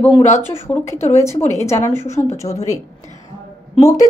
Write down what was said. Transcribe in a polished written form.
এবং রাজ্য সুরক্ষিত রয়েছে বলে জানান সুশান্ত চৌধুরী। মুক্তি।